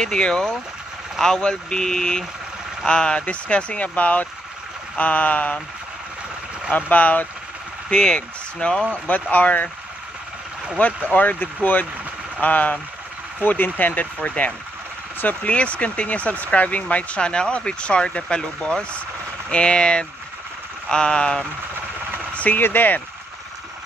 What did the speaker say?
Video, I will be discussing about pigs, no? What are the good food intended for them. So please continue subscribing my channel, Richard Depalubos, and see you then.